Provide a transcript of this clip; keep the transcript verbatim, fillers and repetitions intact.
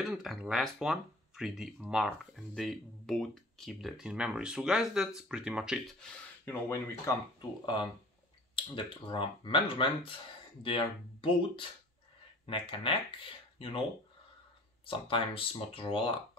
And last one, three D Mark, and they both keep that in memory. So guys, that's pretty much it. You know, when we come to um, that RAM management, they are both neck and neck, you know. Sometimes Motorola